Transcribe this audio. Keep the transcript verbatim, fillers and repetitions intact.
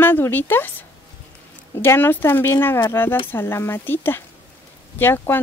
Maduritas, ya no están bien agarradas a la matita. Ya cuando